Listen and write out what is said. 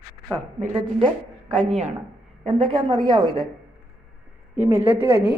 മില്ലറ്റിന്റെ കഞ്ഞിയാണ്. എന്തൊക്കെയാണെന്നറിയാമോ ഇത്? ഈ മില്ലറ്റ് കഞ്ഞി.